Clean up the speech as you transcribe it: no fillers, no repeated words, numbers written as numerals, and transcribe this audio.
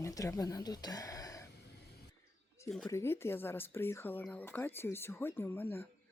Мені треба надути. Всім привіт! Я зараз приїхала на локацію. Сьогодні у мене